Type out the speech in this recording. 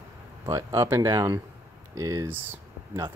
But up and down is nothing.